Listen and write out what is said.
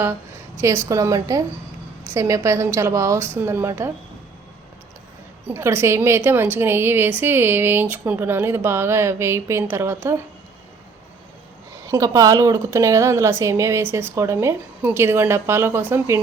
చేసుకున్నామంటే సేమియా పాయసం చాలా బాగా వస్తుందన్నమాట. ఇక్కడ సేమియా అయితే మంచిగా నెయ్యి వేసి వేయించుకుంటున్నాను. ఇది బాగా వేగిపోయిన తర్వాత ఇంకా పాలు ఉడుకుతున్నాయి కదా, అందులో సేమియా వేసేసుకోవడమే. ఇంక ఇదిగోండి అప్పాల కోసం పిండి.